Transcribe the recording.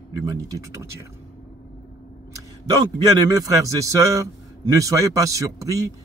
l'humanité tout entière. Donc, bien-aimés frères et sœurs, ne soyez pas surpris.